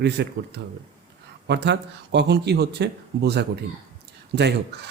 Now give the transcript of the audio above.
Reset করতে হবে। অর্থাৎ কখন কি হচ্ছে বোঝা কঠিন। যাই হোক।